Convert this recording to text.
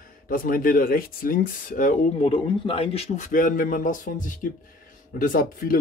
Dass man entweder rechts, links, oben oder unten eingestuft werden, wenn man was von sich gibt. Und deshalb viele